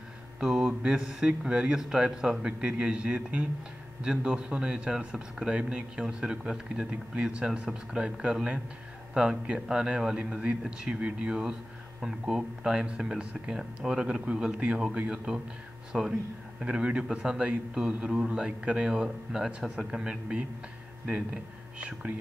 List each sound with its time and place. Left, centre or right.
0.4 s speech: centre